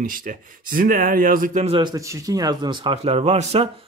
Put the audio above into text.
İşte. Sizin de eğer yazdıklarınız arasında çirkin yazdığınız harfler varsa.